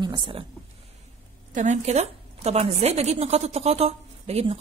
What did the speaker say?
مثلا. تمام كده؟ طبعا إزاي بجيب نقاط التقاطع؟ بجيب نقاط.